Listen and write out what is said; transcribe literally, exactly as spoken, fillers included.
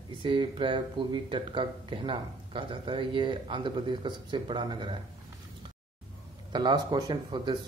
इसे प्राय पूर्वी तट का गहना कहा जाता है। ये आंध्र प्रदेश का सबसे बड़ा नगर है। The last question for this.